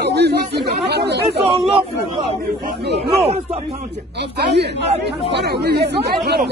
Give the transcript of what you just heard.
It's unlawful. No. Stop counting. After here, what are we using the